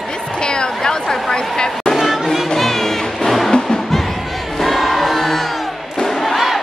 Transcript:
This Cam, that was her first pep.